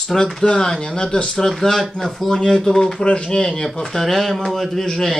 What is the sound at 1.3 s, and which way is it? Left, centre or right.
Speech, centre.